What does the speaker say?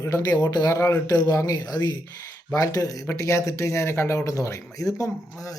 ഇടേണ്ട വോട്ട് വേറൊരാൾ ഇട്ട് വാങ്ങി അത് ഈ ബാലറ്റ് പെട്ടിക്കകത്തിട്ട് ഞാൻ കള്ളവോട്ടെന്ന് പറയും. ഇതിപ്പം.